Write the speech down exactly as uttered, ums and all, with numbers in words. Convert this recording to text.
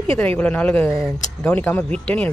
இதை இவ்வளோ நாள் கவனிக்காமல் விட்டேன்னு எனக்கு.